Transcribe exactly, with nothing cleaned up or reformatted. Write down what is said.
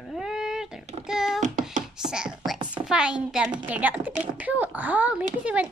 There we go. So let's find them. They're not in the big pool. Oh, maybe they went.